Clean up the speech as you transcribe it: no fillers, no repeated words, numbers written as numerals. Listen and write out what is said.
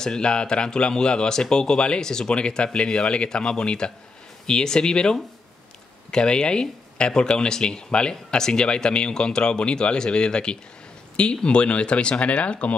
La tarántula ha mudado hace poco, ¿vale? Y se supone que está espléndida, ¿vale? Que está más bonita. Y ese biberón que veis ahí es porque es un sling, ¿vale? Así lleváis también un control bonito, ¿vale? Se ve desde aquí. Y bueno, esta visión general, como